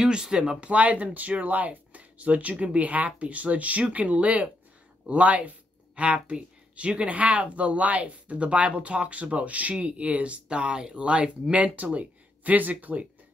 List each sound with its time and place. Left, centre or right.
0.0 s speech: centre
0.7 s speech: right